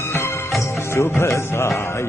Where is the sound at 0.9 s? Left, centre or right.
Left.